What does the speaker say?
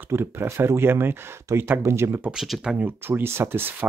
który preferujemy, to i tak będziemy po przeczytaniu czuli satysfakcję.